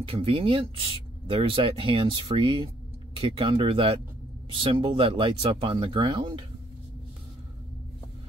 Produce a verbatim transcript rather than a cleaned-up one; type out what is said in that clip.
Convenience. There's that hands-free. Kick under that symbol that lights up on the ground.